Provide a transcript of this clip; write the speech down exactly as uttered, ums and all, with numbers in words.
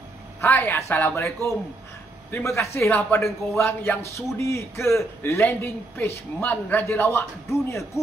Hai, Assalamualaikum. Terima kasihlah pada korang yang sudi ke landing page Man Raja Lawak Duniaku.